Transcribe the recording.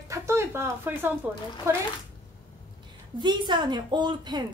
例えば、for example ね、これ These are ね、all pens.